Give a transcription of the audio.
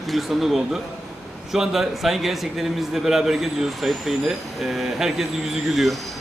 Gülistanlık oldu. Şu anda Sayın Genel Sekreterimizle beraber geziyoruz Tayyip Bey'le. Herkesin yüzü gülüyor.